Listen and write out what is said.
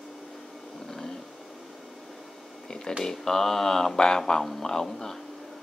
Đấy. Thì tôi đi có 3 vòng ống thôi.